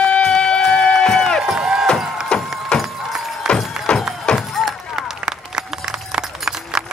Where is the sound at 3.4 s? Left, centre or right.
Centre.